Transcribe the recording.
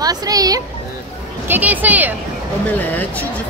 Mostra aí. O que que é isso aí? Omelete de